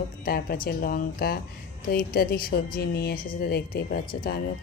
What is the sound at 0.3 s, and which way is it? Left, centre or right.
Speech, left.